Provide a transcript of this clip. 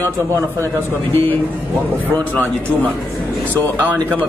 Watu ambao wanafanya kazi kwa bidii, wako front na wanajituma. So hawa ni kama